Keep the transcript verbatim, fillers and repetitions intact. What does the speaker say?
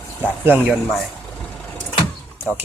ดัดเครื่องยนต์ใหม่